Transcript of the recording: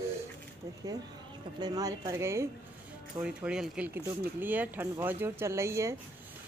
देखिए कपड़े हमारे पर गए, थोड़ी थोड़ी हल्की हल्की धूप निकली है, ठंड बहुत जोर चल रही है।